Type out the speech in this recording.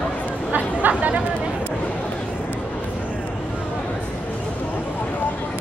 なるほどね。